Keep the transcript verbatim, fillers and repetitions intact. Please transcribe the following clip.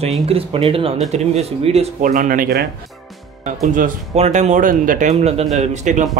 Increase பண்ணிவிட்டு நான் வந்து திரும்பி வீடியோஸ் போடலான்னு நினைக்கிறேன். கொஞ்சம் போன டைமோட இந்த டைமில் வந்து அந்த மிஸ்டேக்லாம்.